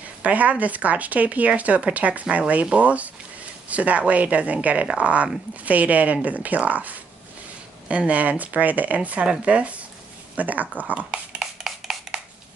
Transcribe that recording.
But I have the Scotch tape here so it protects my labels, so that way it doesn't get it faded and doesn't peel off. And then spray the inside of this with alcohol.